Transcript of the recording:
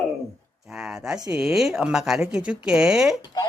자, 다시 엄마 가르쳐 줄게.